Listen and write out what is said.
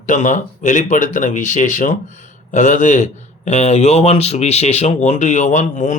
மட்டும்தான் வெளிப்படுத்தின விசேஷம். அதாவது யோவான் சுவிசேஷம் 1 யோவான்.